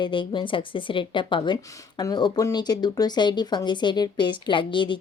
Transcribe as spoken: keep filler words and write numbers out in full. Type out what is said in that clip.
দেখবেন সাকসেস রেটটা পাবেন। আমি ওপর নিচে দুটো সাইডই ফাঙ্গিসাইডের পেস্ট লাগিয়ে দিচ্ছি।